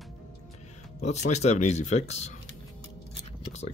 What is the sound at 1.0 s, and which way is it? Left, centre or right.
Speech, left.